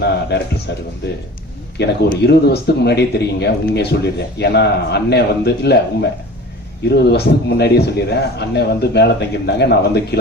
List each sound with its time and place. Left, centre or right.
0.0 s a man's voice: left